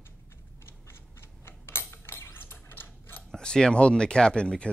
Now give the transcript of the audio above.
See, I'm holding the cap in because